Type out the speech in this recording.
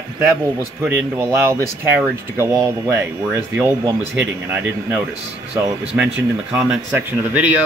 Bevel was put in to allow this carriage to go all the way, whereas the old one was hitting and I didn't notice. So it was mentioned in the comment section of the video.